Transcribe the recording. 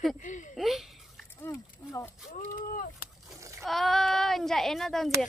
Ntsa ev noj tau ntxim